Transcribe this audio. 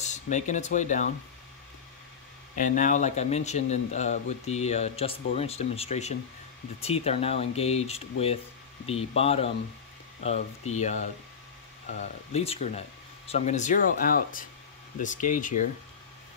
It's making its way down. And now, like I mentioned with the adjustable wrench demonstration, the teeth are now engaged with the bottom of the lead screw nut. So I'm going to zero out this gauge here.